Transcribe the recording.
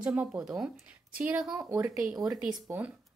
கொஞ்சமாக போதும். சீரகம் ஒரு டீஸ்பூன்.